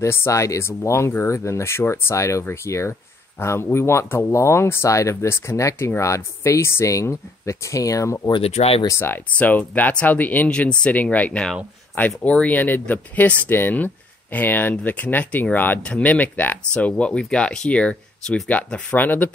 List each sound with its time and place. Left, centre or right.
0.0 s speech: left
8.8 s speech: left
9.4 s speech: left
17.0 s speech: centre
18.9 s speech: left